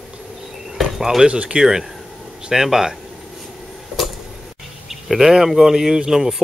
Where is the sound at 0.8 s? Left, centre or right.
Centre.